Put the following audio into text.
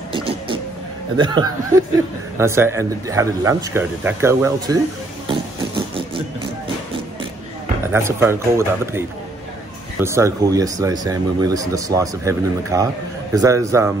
And then I say, and how did lunch go? Did that go well too? And that's a phone call with other people. It was so cool yesterday, Sam, when we listened to Slice of Heaven in the car, because those